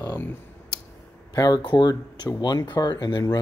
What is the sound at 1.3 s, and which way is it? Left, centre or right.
Speech, left.